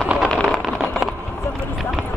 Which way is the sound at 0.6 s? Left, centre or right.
Centre.